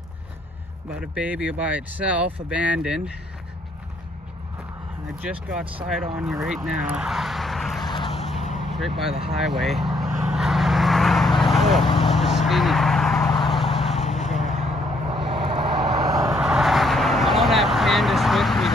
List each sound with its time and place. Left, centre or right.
1.1 s speech: centre
5.3 s speech: centre
7.8 s vehicle: centre
8.7 s speech: centre
9.2 s vehicle: centre
15.0 s vehicle: right
15.9 s vehicle: centre